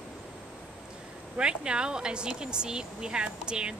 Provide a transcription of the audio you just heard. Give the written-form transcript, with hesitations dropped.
Right now, as you can see, we have Dan.